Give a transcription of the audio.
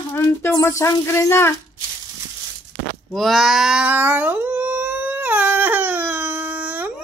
I'm too much hungry na. Wow!